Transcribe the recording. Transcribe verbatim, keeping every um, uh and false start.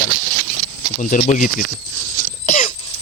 आपण जर बघितली तर.